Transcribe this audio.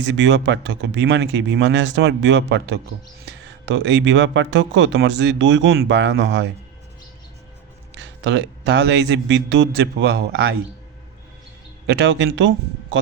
যে বিভব পার্থক্য, ভি মানে কি? ভি মানে হচ্ছে তোমার বিভব পার্থক্য। তো এই বিভব পার্থক্য তোমার যদি দুই গুণ বাড়ানো হয়, তাহলে এই যে বিদ্যুৎ যে প্রবাহ আই, এটাও কিন্তু।